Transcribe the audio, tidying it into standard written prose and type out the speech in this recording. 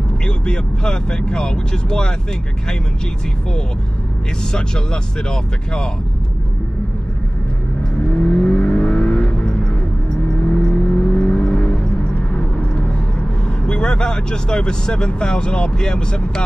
It would be a perfect car, which is why I think a Cayman GT4 is such a lusted after car. We rev out at just over 7,000 RPM or 7,000.